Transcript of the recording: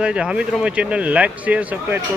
હા મિત્રો, મારી channel like, share, subscribe.